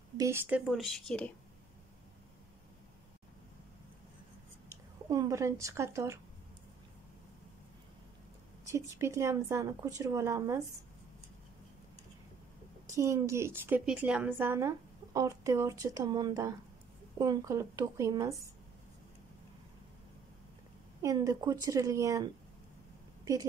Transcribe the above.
5 ta bo'lishi kerak. 11-qator. Chetki petlyamizni ko'chirib olamiz. Keyingi ikkita petlyamizni ort devorcha tomondan o'ng qilib to'qiymiz. Endi ko'chirilgan.